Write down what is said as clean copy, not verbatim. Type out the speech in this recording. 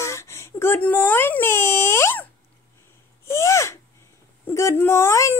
Good morning. Yeah. Good morning.